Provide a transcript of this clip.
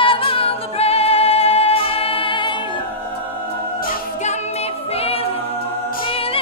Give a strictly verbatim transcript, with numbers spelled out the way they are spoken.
On the brain. That's got me feeling, feeling.